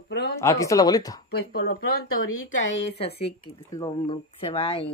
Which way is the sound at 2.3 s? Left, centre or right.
Left.